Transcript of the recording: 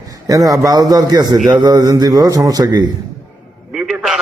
কেন বাধা দেওয়ার কি আছে? যা যা দিব, সমস্যা কি? দিতে স্যার।